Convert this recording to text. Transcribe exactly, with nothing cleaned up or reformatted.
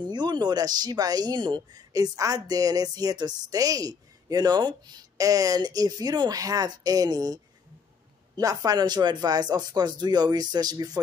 You know that Shiba Inu is out there and it's here to stay, you know? And if you don't have any, not financial advice, of course, do your research before.